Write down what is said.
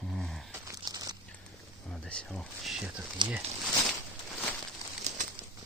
А десь, о, ще тут є.